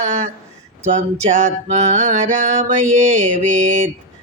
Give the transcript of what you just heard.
త్వం చాత్మా రామ ఏవేత్.